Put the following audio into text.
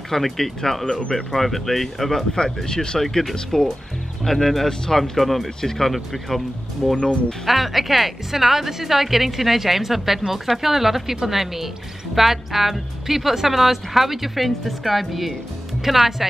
Kind of geeked out a little bit privately about the fact that she was so good at sport, and then as time's gone on, it's just kind of become more normal. Okay, so now this is like getting to know James a bit more, because I feel a lot of people know me, but someone asked, how would your friends describe you? Can I say